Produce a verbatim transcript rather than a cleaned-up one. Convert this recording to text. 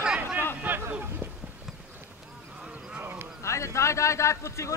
Айде, дай, дай, дай, подсигури.